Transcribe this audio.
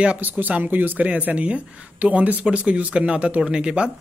आप इसको शाम को यूज़ करें ऐसा नहीं है, तो on the spot इसको यूज़ करना होता है तोड़ने के बाद।